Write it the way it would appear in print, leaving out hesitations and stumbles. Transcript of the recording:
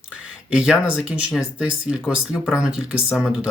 І я на закінчення тих кількох слів прагну тільки саме додати.